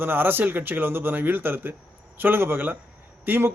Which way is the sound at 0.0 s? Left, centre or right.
Right.